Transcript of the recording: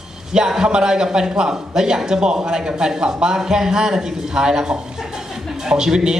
อยากทำอะไรกับแฟนคลับ และอยากจะบอกอะไรกับแฟนคลับบ้างแค่ 5 นาทีสุดท้ายแล้วของชีวิตนี้